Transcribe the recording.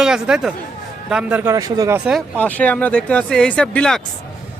আছে, তাই তো? দাম দর করার সুযোগ আছে। পাশে আমরা দেখতে পাচ্ছি এইচএফ ডিলাক্স।